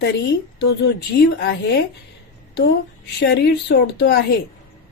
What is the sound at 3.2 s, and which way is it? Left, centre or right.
Speech, left.